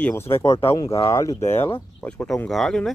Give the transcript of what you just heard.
Você vai cortar um galho dela, pode cortar um galho, né?